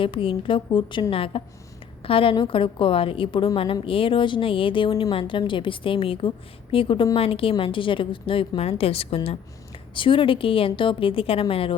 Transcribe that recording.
ఇంట్లో కూర్చున్నాక కాళ్ళను కడుక్కోవాలి. ఇప్పుడు మనం ఏ రోజున ఏ దేవుని మంత్రం జపిస్తే మీకు మీ కుటుంబానికి మంచి జరుగుతుందో ఇప్పుడు మనం తెలుసుకుందాం. సూర్యుడికి ఎంతో ప్రీతికరమైన రోజు.